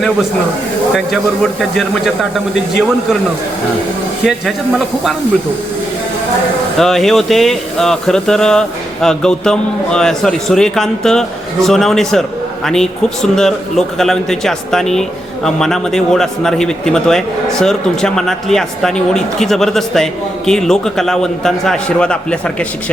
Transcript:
बसणं, त्यांच्याबरोबर त्या जन्माच्या ताटामध्ये जेवण करणं, ह्याच्यात मला खूप आनंद मिळतो. हे होते खरं तर गौतम, सॉरी, सूर्यकांत सोनावणे सर आणि खूप सुंदर लोककलावंतांची आस्था आणि मनामध्ये ओढ असणारं हे व्यक्तिमत्व आहे. सर, तुमच्या मनातली आस्था आणि ओढ इतकी जबरदस्त आहे की लोककलावंतांचा आशीर्वाद आपल्यासारख्या शिक्षक.